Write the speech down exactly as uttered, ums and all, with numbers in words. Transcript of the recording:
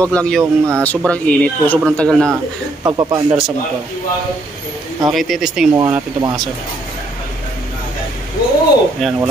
Huwag lang yung uh, sobrang init o sobrang tagal na pagpapaandar sa motor. Okay, tetesting muna natin ito mga sir. Ayan, wala.